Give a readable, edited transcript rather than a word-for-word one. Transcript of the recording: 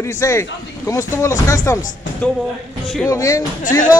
Dice, ¿cómo estuvo los customs? Estuvo chido. ¿Estuvo bien? ¿Chido?